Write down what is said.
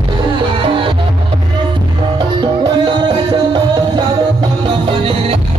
Kowe ora jamu jamu godhong menir.